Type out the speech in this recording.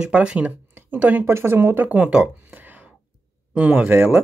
De parafina. Então a gente pode fazer uma outra conta, ó. Uma vela.